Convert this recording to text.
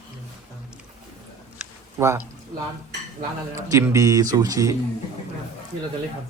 ว่า ร้านอะไรนะ กินดีซูชิ ที่เราจะเล่นคอน